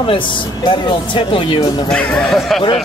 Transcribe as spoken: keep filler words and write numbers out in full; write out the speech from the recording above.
Promise that it'll tickle you in the right way.